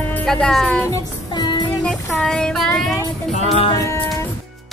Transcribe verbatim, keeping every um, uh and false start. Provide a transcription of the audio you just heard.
가자. See you next time. See you next time. Bye. Bye. 감사합니다.